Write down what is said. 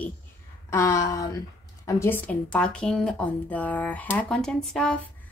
I'm just embarking on the hair content stuff.